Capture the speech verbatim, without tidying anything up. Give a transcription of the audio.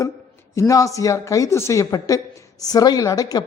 இஞ்ஞாசியார் கைது செய்யப்பட்டு சிறையில் அடைக்க.